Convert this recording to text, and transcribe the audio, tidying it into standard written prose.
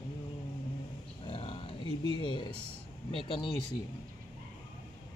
Ayan, ABS mechanism.